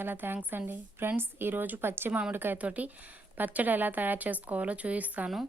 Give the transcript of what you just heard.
చాలా thanks అండి. Friends, ఈరోజు పచ్చి మామిడికాయతోటి పచ్చడి ఎలా తయారు చేసుకోవాలో చూపిస్తాను.